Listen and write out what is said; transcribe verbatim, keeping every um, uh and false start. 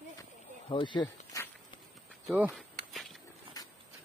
হৈছে তো।